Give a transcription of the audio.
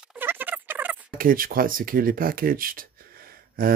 Packaged, quite securely packaged.